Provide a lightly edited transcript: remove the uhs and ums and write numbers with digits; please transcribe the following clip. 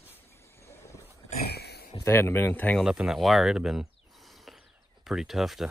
If they hadn't been entangled up in that wire, it'd have been pretty tough to